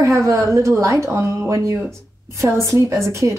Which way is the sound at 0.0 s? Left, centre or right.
Right.